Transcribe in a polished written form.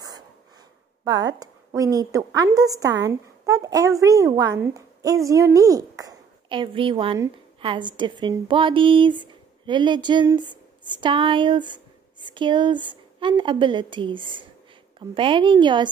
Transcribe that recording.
But we need to understand that everyone is unique. Everyone has different bodies, religions, styles, skills, and abilities. Comparing yourself